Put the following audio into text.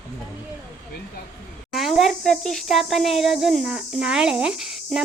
ನಾಗರ ಪ್ರತಿಷ್ಠಾಪನೆ ಇರೋದು ನಾಳೆ.